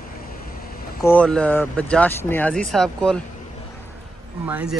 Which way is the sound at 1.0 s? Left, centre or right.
Centre.